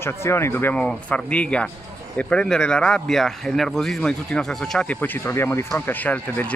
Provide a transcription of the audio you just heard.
Associazioni dobbiamo far diga e prendere la rabbia e il nervosismo di tutti i nostri associati e poi ci troviamo di fronte a scelte del genere.